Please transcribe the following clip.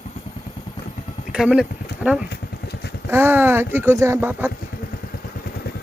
3 menit. Ada. Ah, iki goncengan papat.